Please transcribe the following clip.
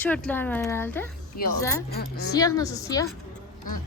Tişörtler var herhalde. Yok. Güzel. Siyah nasıl siyah?